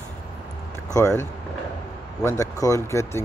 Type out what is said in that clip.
The coil, when the coil getting